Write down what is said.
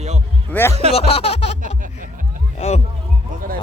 แม่นบ่ เอ้า มันก็ได้